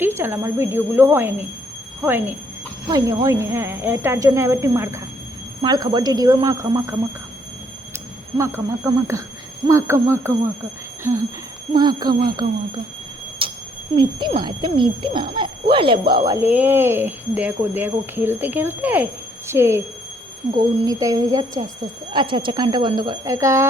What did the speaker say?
চল, আমার ভিডিওগুলো হয়নি হয়নি হয়নি হয়নি। হ্যাঁ, তার জন্য এবার তুই মার খা, মার খাবার যদি এবার মাখা মাখা মাখা মাখা মাখা মাখা মাখা মাখা মাখা মাখা মাখা মাখা। মিত্তি মা, এত মিত্তি মা আমার, ওলে বাবালে। দেখো দেখো, খেলতে খেলতে সে গৌরনিতাই হয়ে যাচ্ছে আস্তে আস্তে। আচ্ছা আচ্ছা, কানটা বন্ধ কর একা।